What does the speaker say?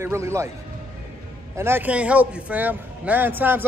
They really like. And that can't help you, fam. 9 times